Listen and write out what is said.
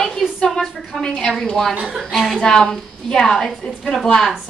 Thank you so much for coming, everyone. And yeah, it's been a blast.